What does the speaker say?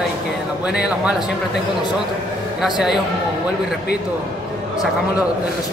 Y que en las buenas y en las malas siempre estén con nosotros. Gracias a Dios, como vuelvo y repito, sacamos el resultado.